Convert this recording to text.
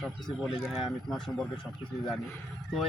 সব কিছু বলি যে হ্যাঁ, আমি তোমার সম্পর্কে সব কিছু জানি। তো।